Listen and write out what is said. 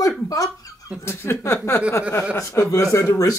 Like, Mom. So Vanessa had to